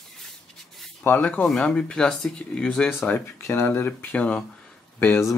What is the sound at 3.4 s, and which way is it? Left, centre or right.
Speech, left.